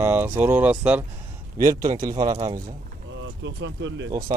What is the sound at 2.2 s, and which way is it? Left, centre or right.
Speech, right.